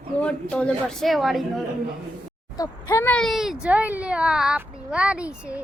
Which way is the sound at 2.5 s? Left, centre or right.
Centre.